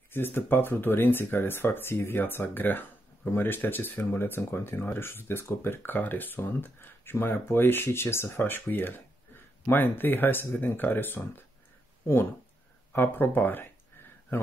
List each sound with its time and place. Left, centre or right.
0.1 s speech: left